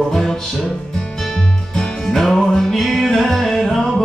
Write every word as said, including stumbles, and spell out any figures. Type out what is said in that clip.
Outside. No one knew that.